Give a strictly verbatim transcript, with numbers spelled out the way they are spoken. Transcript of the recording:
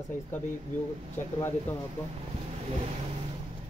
सा इसका भी व्यू चेक करवा देता हूँ आपको। ये।